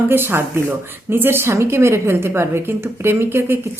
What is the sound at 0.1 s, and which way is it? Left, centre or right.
A woman's voice, right.